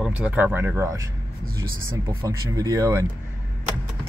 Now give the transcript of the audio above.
Welcome to the CarFinder Garage. This is just a simple function video and